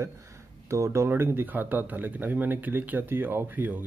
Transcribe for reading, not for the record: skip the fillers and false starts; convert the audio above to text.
तो डाउनलोडिंग दिखाता था, लेकिन अभी मैंने क्लिक किया तो ये ऑफ ही हो गया।